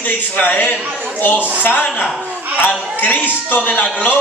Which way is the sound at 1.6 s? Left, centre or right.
Left.